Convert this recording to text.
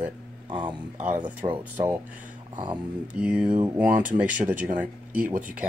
it out of the throat. So you want to make sure that you're going to eat what you